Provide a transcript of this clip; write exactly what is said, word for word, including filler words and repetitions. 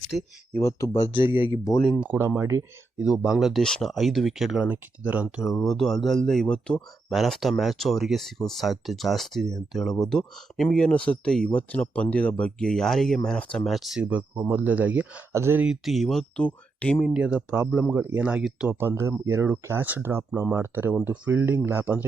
ಇವತ್ತು ಭರ್ಜರಿಯಾಗಿ ಬೌಲಿಂಗ್ ಕೂಡ ಮಾಡಿ ಇದು ಬಾಂಗ್ಲಾದೇಶ್ನ ಐದು ವಿಕೆಟ್ಗಳನ್ನು ಕಿತ್ತಿದ್ದಾರೆ ಅಂತ ಹೇಳ್ಬೋದು. ಅದಲ್ಲದೆ ಇವತ್ತು man of the match ಅವರಿಗೆ ಸಿಗೋ ಸಾಧ್ಯತೆ ಜಾಸ್ತಿ ಇದೆ ಅಂತ ಹೇಳ್ಬೋದು. ನಿಮಗೇನಿಸುತ್ತೆ ಇವತ್ತಿನ ಪಂದ್ಯದ ಬಗ್ಗೆ? ಯಾರಿಗೆ man of the match ಸಿಗಬೇಕು ಮೊದಲನೇದಾಗಿ? ಅದೇ ರೀತಿ ಇವತ್ತು ಟೀಮ್ ಇಂಡಿಯಾದ ಪ್ರಾಬ್ಲಮ್ಗಳು ಏನಾಗಿತ್ತು ಅಪ್ಪ ಅಂದರೆ, ಎರಡು ಕ್ಯಾಚ್ ಡ್ರಾಪ್ನ ಮಾಡ್ತಾರೆ, ಒಂದು ಫೀಲ್ಡಿಂಗ್ ಲ್ಯಾಪ್ ಅಂದರೆ.